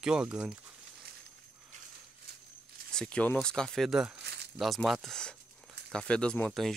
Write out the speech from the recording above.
Que orgânico. Esse aqui é o nosso café das matas. Café das montanhas.